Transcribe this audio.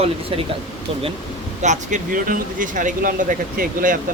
Quality sari করবেন। তো আজকের ভিডিওটার মধ্যে যে শাড়িগুলো আমরা দেখাচ্ছি এগুলাই আপনারা।